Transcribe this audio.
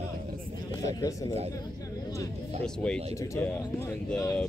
Is that Chris in the Chris Waite, yeah, in the